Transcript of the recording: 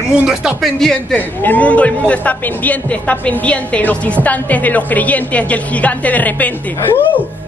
El mundo está pendiente. El mundo está pendiente en los instantes de los creyentes y el gigante de repente.